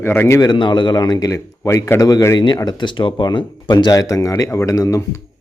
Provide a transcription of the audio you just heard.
ഇറങ്ങി വരുന്ന ആളുകളാണെങ്കിൽ വഴിക്കടവ് കഴിഞ്ഞ് അടുത്ത സ്റ്റോപ്പാണ് പഞ്ചായത്തങ്ങാടി. അവിടെ നിന്നും